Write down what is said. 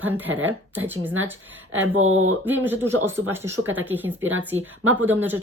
Panterę. Dajcie mi znać, bo wiem, że dużo osób właśnie szuka takich inspiracji, ma podobne rzeczy.